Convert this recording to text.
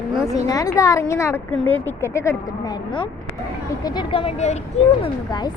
സിനാനിത് ഇറങ്ങി നടക്കുന്നുണ്ട്. ടിക്കറ്റൊക്കെ എടുത്തിട്ടുണ്ടായിരുന്നു. ടിക്കറ്റ് എടുക്കാൻ വേണ്ടി അവർ ക്യൂ നിന്നു ഗായ്സ്.